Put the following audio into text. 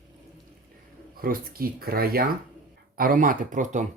Хрусткі края. Аромати просто.